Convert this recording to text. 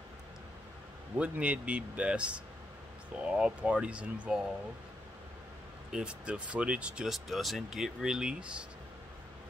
Wouldn't it be best for all parties involved if the footage just doesn't get released?